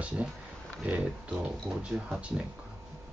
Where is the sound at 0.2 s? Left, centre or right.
Right.